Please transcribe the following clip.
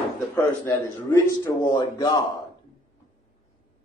The person that is rich toward God.